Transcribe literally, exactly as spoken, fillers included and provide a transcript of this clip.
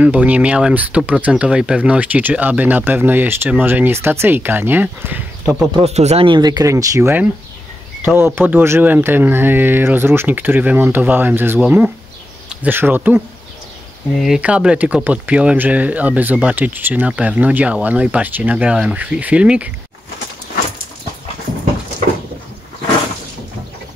Bo nie miałem stuprocentowej pewności, czy aby na pewno jeszcze może nie stacyjka, nie? To po prostu zanim wykręciłem, to podłożyłem ten rozrusznik, który wymontowałem ze złomu, ze szrotu. Kable tylko podpiąłem, że aby zobaczyć, czy na pewno działa. No i patrzcie, nagrałem filmik.